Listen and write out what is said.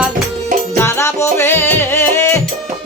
যারা ববে।